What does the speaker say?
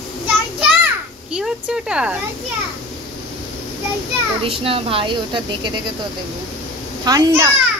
কি হচ্ছে ওটা? করিস না ভাই, ওটা দেখে দেখে তো দেবো। ঠান্ডা।